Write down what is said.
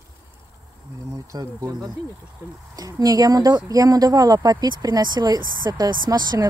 Ему и так больно. Не, я ему давала попить, приносила с машины.